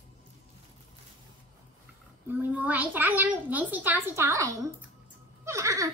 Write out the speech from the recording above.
មួយមួយច្រើនញ៉ាំលេងស៊ីចោលស៊ីចោលហើយញ៉ាំអត់។